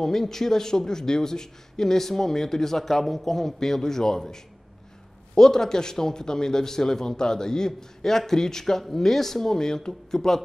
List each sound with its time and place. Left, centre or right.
0.0 s a man's voice: centre